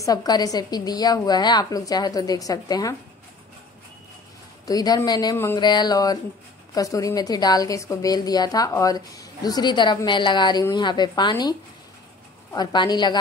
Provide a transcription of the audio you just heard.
सबका रेसिपी दिया हुआ है, आप लोग चाहे तो देख सकते हैं। तो इधर मैंने मंगरेल और कस्तूरी मेथी डाल के इसको बेल दिया था और दूसरी तरफ मैं लगा रही हूँ यहाँ पे पानी, और पानी लगा।